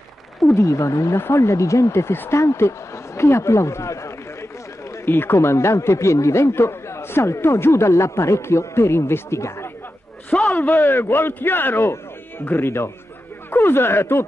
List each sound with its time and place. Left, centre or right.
0.6 s a man's voice: left
5.0 s a man's voice: left
10.3 s a sound: centre
10.7 s a man's voice: left